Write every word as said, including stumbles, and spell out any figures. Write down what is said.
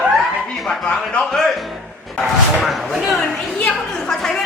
อย่าให้พี่บาดหมางเลยน้องเอ้ย คนอื่นไอ้เหี้ยคนอื่นเขาใช้เว